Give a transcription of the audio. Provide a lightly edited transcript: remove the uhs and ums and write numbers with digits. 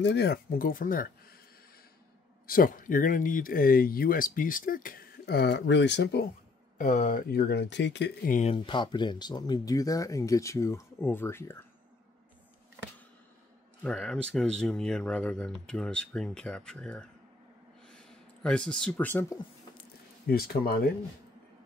And then, yeah, we'll go from there. So you're going to need a USB stick. Really simple. You're going to take it and pop it in. So let me do that and get you over here. All right, I'm just going to zoom you in rather than doing a screen capture here. All right, this is super simple. You just come on in.